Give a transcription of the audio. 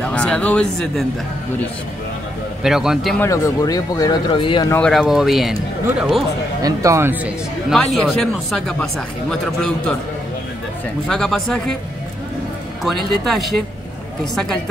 O sea, 2 veces 70. Durísimo. Pero contemos lo que ocurrió porque el otro video no grabó bien. ¿No grabó? Entonces, Pali ayer nos saca pasaje, nuestro productor. Sí. Nos saca pasaje con el detalle que saca el